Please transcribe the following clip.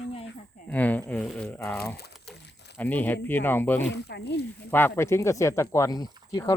ใหญ่ค่ะแค่ เออเออเออเอา อันนี้ให้พี่น้องเบิง เห็นป่านิ่นเห็น ฝากไปถึงเกษตรกรที่เขา